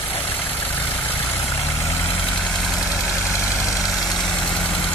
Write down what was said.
(no speech)